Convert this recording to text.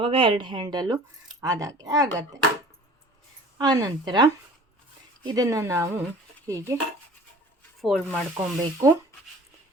ಆವಾಗ ಎರಡು ಹ್ಯಾಂಡಲು ಆದಾಗೆ ಆಗತ್ತೆ. ಆನಂತರ ಇದನ್ನು ನಾವು ಹೀಗೆ ಫೋಲ್ಡ್ ಮಾಡ್ಕೊಬೇಕು.